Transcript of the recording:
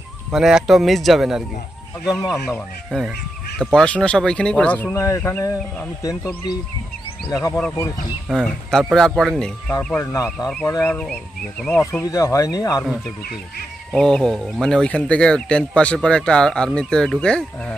মানে একটা মিস যাবে না আর কি। আমার জন্ম আন্দামানে। হ্যাঁ, তো পড়াশোনা সব ওইখানেই করেছেন? পড়াশোনা এখানে আমি 10th অব্দি লেখাপড়া করেছি। হ্যাঁ, তারপরে আর পড়েননি? তারপরে না, তারপরে আর যে কোনো অসুবিধা হয়নি, আর্মিতে ঢুকে গেছি। ওহো, মানে ওইখান থেকে 10th পাশের পরে একটা আর্মিতে ঢুকে। হ্যাঁ।